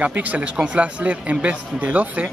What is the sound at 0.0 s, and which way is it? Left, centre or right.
Speech, right.